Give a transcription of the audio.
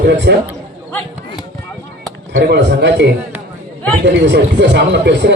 रक्षक खारेपाडा संघाचे अटीतटीचा शर्तीचा सामना प्रेक्षकांना.